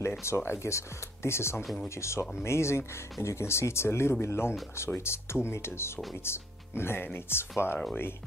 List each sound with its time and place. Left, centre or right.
0.2 s speech: left